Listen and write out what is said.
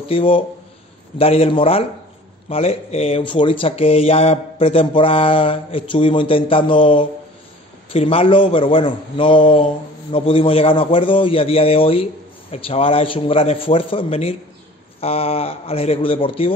Deportivo, Dani del Moral, ¿vale? Un futbolista que ya pretemporada estuvimos intentando firmarlo, pero bueno, no pudimos llegar a un acuerdo y a día de hoy el chaval ha hecho un gran esfuerzo en venir al Xerez Club Deportivo.